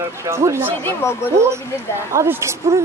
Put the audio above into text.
Vur lan. Şey diyeyim mi, o gol olabilir de. Abi pis burun.